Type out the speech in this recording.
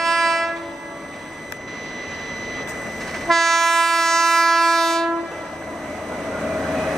(no speech)